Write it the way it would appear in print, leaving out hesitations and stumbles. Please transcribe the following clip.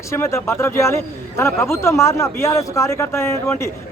తక్షణమే బర్తరఫ్ చేయాలి. తన ప్రభుత్వం మారిన బీఆర్ఎస్ కార్యకర్త అయినటువంటి